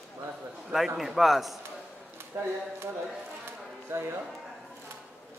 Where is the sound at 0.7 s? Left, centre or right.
Centre.